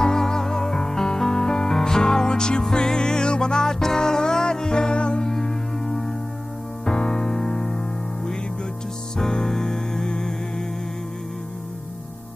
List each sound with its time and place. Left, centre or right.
0.0 s music: centre
5.2 s music: centre
9.2 s music: centre